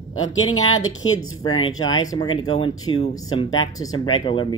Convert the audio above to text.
Getting out of the kids franchise, and we're going to go into back to some regular